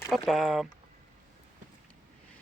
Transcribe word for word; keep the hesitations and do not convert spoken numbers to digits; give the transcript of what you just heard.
Па-па!